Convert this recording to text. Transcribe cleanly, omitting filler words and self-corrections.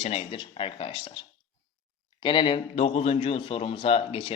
Seçeneğidir arkadaşlar. Gelelim 9. sorumuza geçelim.